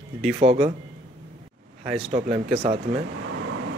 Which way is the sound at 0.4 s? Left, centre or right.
Right.